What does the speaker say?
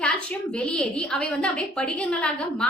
Calcium வெளியேறி அவை வந்து அப்படியே படிகங்களாக.